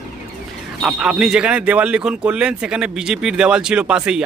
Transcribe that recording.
আপনি যেখানে দেওয়াল লিখন করলেন সেখানে বিজেপির দেওয়াল ছিল পাশেই।